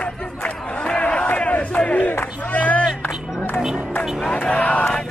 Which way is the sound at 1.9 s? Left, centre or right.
Left.